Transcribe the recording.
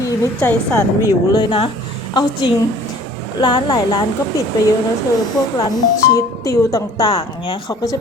นี่ใจสั่นหวิวเลยนะ เอาจริง ร้านหลายร้านก็ปิดไปเยอะนะเธอ พวกร้านชีสติวต่างๆเงี้ยเขาก็จะ